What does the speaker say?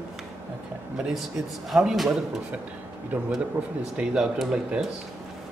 Okay, but it's how do you weatherproof it? You don't weatherproof it, it stays out there like this?